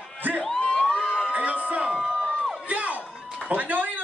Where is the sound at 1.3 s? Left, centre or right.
Right.